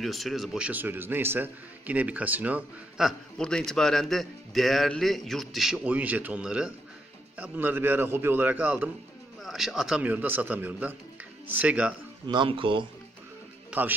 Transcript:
Söylüyoruz da boşa söylüyoruz. Neyse, yine bir kasino. Buradan itibaren de değerli yurt dışı oyun jetonları. Ya bunları da bir ara hobi olarak aldım. Atamıyorum da satamıyorum da. Sega, Namco, Tavşan.